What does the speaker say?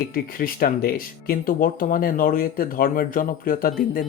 একটি খ্রিস্টান দেশ, কিন্তু বর্তমানে নরওয়েতে ধর্মের জনপ্রিয়তা দিন দিন